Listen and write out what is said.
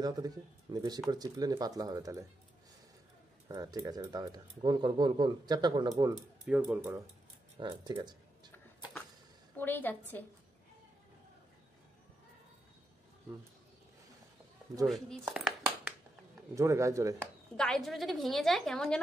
দাও তো দেখি, বেশি করে চিপলে নি পাতলা হবে তাহলে। হ্যাঁ ঠিক আছে, দাও এটা গোল করো, গোল গোল, চ্যাপটা করো না, গোল, পিওর গোল করো। হ্যাঁ ঠিক আছে। পড়েই যাচ্ছে। জোরে জোরে, গায়ে জোরে, গায়ের জোরে যদি ভেঙে যায় কেমন যেন।